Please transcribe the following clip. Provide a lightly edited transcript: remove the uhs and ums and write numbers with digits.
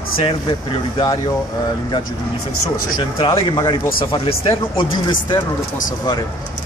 Serve prioritario l'ingaggio di un difensore centrale che magari possa fare l'esterno o di un esterno che possa fare.